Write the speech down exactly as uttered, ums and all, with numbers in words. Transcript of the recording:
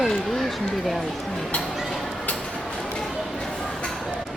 레일이 준비되어 있습니다.